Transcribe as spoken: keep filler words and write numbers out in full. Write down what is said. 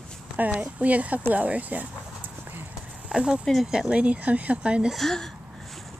Alright, we have a couple hours yet. Okay. I'm hoping if that lady comes, she'll find us.